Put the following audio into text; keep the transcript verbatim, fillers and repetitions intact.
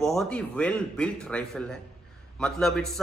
बहुत ही well built rifle है, मतलब इट्स.